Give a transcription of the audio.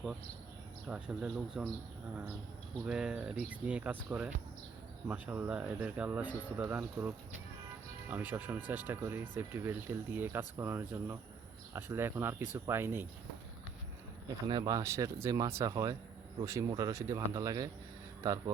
তো আসলে লোকজন খুবই রিস্ক নিয়ে কাজ করে। মাশাআল্লাহ, এদেরকে আল্লাহ সুস্থতা দান করুক। আমি সবসময় চেষ্টা করি সেফটি বেল্ট টেল দিয়ে কাজ করানোর জন্য। আসলে এখন আর কিছু পাই নেই। এখানে বাঁশের যে মাচা হয়, রশি, মোটা রশি দিয়ে বাঁধা লাগে, তারপর।